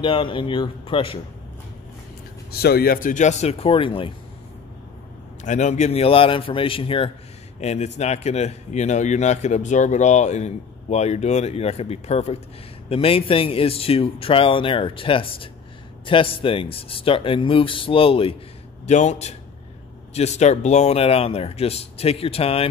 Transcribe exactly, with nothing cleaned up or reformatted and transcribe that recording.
Down and your pressure. So you have to adjust it accordingly. I know I'm giving you a lot of information here, and it's not gonna, you know, you're not gonna absorb it all, and while you're doing it, you're not gonna be perfect. The main thing is to trial and error, test, test things, start and move slowly. Don't just start blowing it on there. Just take your time.